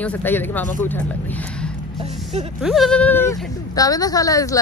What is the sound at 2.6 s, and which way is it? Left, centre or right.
Speech, centre.